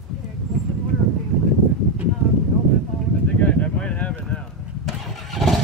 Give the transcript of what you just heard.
What's the order of family? I think I might have it now.